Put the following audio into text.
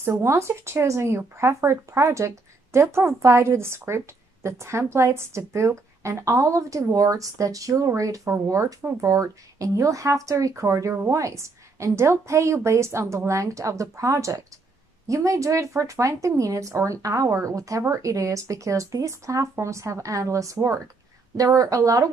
So once you've chosen your preferred project, they'll provide you the script, the templates, the book, and all of the words that you'll read for word for word, and you'll have to record your voice. And they'll pay you based on the length of the project. You may do it for 20 minutes or an hour, whatever it is, because these platforms have endless work. There are a lot of